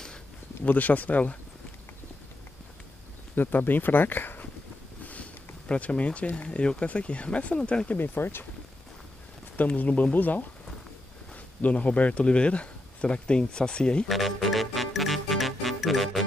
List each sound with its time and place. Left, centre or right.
0.7 s speech: left
3.3 s speech: left
5.0 s sniff: left
5.7 s speech: left
8.0 s speech: left
9.6 s speech: left
11.6 s speech: left
14.0 s music: centre